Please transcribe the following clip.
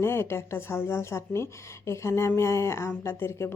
এটা একটা ঝাল ঝাল চাটনি। এখানে আমি আপনাদেরকে।